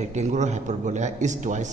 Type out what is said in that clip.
Rectangular hyperbola is twice.